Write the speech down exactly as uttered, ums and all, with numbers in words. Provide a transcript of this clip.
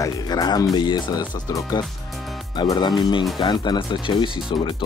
La gran belleza de estas trocas. La verdad, a mí me encantan estas Chevys y sobre todo.